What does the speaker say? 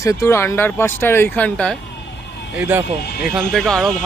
সেতুর আন্ডারপাসটার এইখানটায়, এই দেখো এখান থেকে আরো।